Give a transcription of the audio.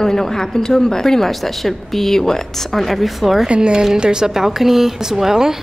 Really know what happened to them, but pretty much that should be what's on every floor. And then there's a balcony as well.